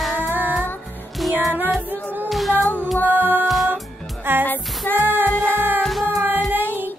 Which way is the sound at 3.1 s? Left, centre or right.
Right.